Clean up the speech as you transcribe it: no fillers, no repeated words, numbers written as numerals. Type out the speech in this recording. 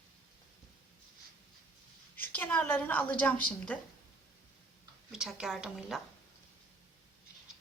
Şu kenarlarını alacağım şimdi. Bıçak yardımıyla.